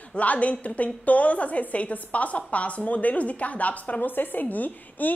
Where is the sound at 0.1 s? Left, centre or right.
Left.